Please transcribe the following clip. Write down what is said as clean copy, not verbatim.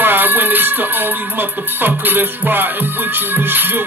When it's the only motherfucker that's riding with you is you.